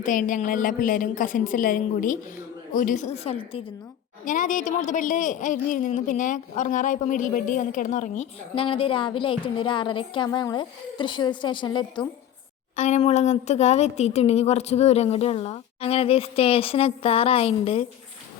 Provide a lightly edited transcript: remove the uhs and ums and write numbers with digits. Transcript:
ഞങ്ങളെല്ലാ പിള്ളേരും കസിൻസ് എല്ലാവരും കൂടി ഒരു സ്ഥലത്തിരുന്നു. ഞാൻ ആദ്യമായിട്ട് മുകളിലത്തെ ബെഡിൽ ആയിരുന്നു ഇരുന്നിരുന്നു. പിന്നെ ഉറങ്ങാറായപ്പോൾ മിഡിൽ ബെഡിൽ വന്ന് കിടന്നുറങ്ങി. പിന്നെ അങ്ങനെ രാവിലെ ആയിട്ടുണ്ട്. ഒരു 6:30 ആകുമ്പോൾ ഞങ്ങൾ തൃശ്ശൂർ സ്റ്റേഷനിലെത്തും. അങ്ങനെ മുളങ്കുന്നത്തുകാവ് എത്തിയിട്ടുണ്ട്. ഇനി കുറച്ച് ദൂരം കൂടി ഉള്ളു. അങ്ങനെ അതേ സ്റ്റേഷൻ എത്താറായിട്ടുണ്ട്.